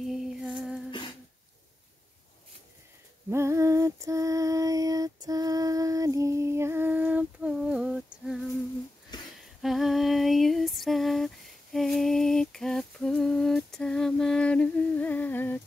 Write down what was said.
Matayatani Ampotam Ayusa Ekaputa Manua.